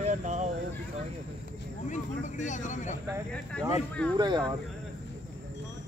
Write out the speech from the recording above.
यार दूर है यार।